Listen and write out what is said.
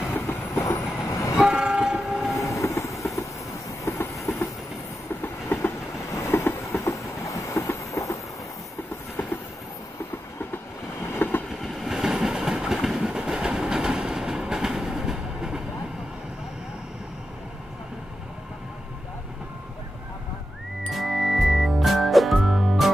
(no speech)